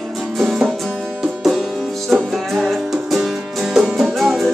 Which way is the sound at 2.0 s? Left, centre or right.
Centre.